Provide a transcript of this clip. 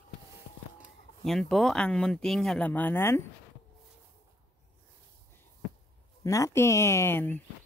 Yan po ang munting halamanan natin.